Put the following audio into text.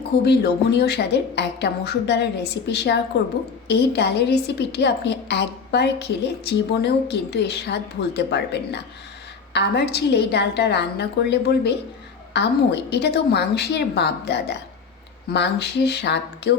খুবই লোভনীয় স্বাদের একটা মসুর ডালের রেসিপি শেয়ার করব। এই ডালের রেসিপিটি আপনি একবার খেলে জীবনেও কিন্তু এর স্বাদ ভুলতে পারবেন না। আমার ছেলে এই ডালটা রান্না করলে বলবে, আম্মু এটা তো মাংসের বাপ দাদা। মাংসের স্বাদকেও।